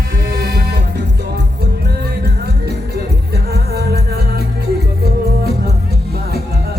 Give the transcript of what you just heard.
มาก่อนทั้งสองคนเลยนะเพื่อพิจารณาที่ก็ตัว บาป